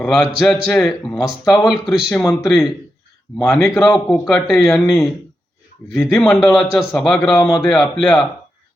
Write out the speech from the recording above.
राज्याचे मस्तावल कृषी मंत्री माणिकराव कोकाटे यांनी विधिमंडळाच्या सभागृहामध्ये आपल्या